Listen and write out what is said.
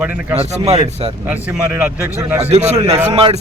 పడిన కష్టం. నరసింహారెడ్డి సార్. నరసింహారెడ్డి అధ్యక్షుడు. అధ్యక్షుడు నరసింహారెడ్డి.